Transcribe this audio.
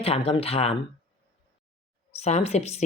ถามคำถาม 34